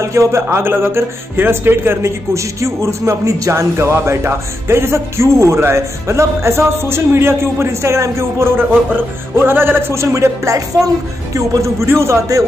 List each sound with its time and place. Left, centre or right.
0.1 s a man's voice: right